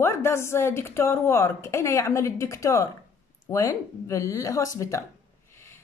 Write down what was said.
Where does doctor work؟ أين يعمل الدكتور؟ وين؟ بال hospital.